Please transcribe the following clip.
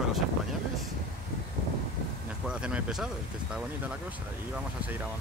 Los españoles. No es por hacerme pesado, es que está bonita la cosa y vamos a seguir avanzando.